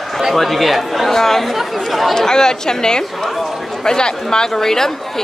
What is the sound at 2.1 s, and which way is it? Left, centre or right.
Speech, left.